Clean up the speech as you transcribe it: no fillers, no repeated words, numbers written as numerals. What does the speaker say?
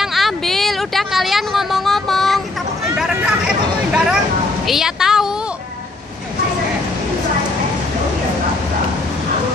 Yang ambil, udah kalian ngomong-ngomong. Kita fotoin bareng dong, fotoin bareng. Iya tahu.